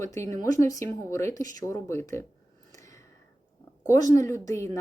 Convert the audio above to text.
І не можна всім говорити, що робити. Кожна людина.